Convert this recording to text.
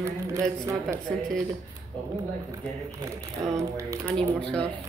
That's not that scented. I need more stuff.